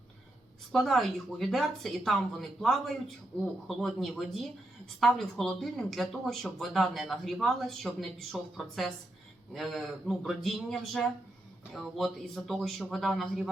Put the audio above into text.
Складаю їх у відерце, і там вони плавають у холодній воді. Ставлю в холодильник для того, щоб вода не нагрівалась, щоб не пішов процес ну, бродіння вже. От, із-за того, що вода нагрівається.